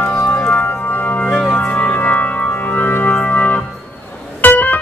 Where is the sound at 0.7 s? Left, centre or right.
Left.